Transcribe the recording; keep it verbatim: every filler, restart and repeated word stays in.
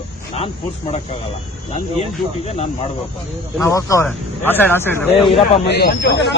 ನಾನ್ force ಮಾಡಕ್ಕಾಗಲ್ಲ. ನಂದು ಏನ್ ಡ್ಯೂಟಿ ಇದೆ, ನಾನ್ ಮಾಡ್ಬೇಕು. ಆ ಸೈಡ್, ಆ ಸೈಡ್. ಇರಪ್ಪ ಮುಂದೆ.